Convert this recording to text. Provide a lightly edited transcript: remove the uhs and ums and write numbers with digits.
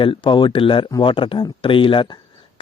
Power tiller, water tank, trailer.